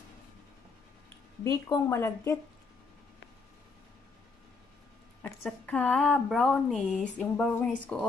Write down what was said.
Bikong malagkit. At saka brownies. Yung brownies ko.